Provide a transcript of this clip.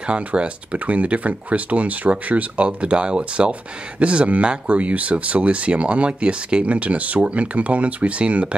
Contrasts between the different crystalline structures of the dial itself. This is a macro use of silicium, unlike the escapement and assortment components we've seen in the